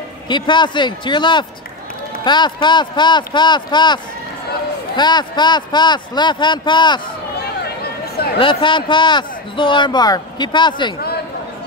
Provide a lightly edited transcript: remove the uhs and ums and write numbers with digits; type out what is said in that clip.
Keep passing to your left. Pass, pass, pass, pass, pass. Pass, pass, pass. Left hand pass. Left hand pass. There's no arm bar. Keep passing.